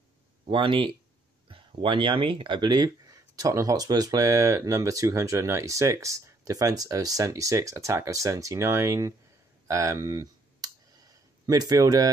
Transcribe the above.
Wanyami, I believe. Tottenham Hotspurs player, number 296. Defense of 76, attack of 79. Midfielder,